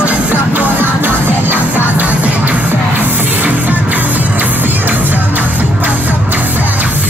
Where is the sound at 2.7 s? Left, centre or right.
Right.